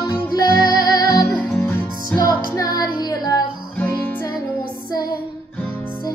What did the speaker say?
Glöd slocknar hela skiten och sen.